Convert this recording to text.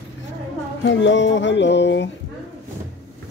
Hello, hello.